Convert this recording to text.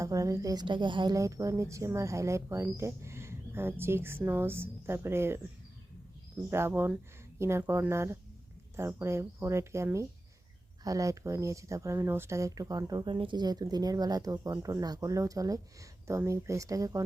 তারপর আমি ফেসটাকে হাইলাইট করে নিচ্ছি আমার হাইলাইট পয়েন্টে, চিক্স, নোজ, তারপরে ব্রাবন, ইনার কর্নার, তারপরে ফোরহেডকে আমি হাইলাইট করে নিয়েছি। তারপর আমি নোজটাকে একটু কন্ট্রোল করে নিয়েছি, যেহেতু দিনের বেলা তো কন্ট্রোল না করলেও চলে। তো আমি ফেসটাকে।